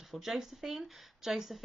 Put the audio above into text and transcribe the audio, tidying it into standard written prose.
Josephine.